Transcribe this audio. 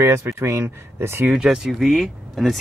Between this huge SUV and this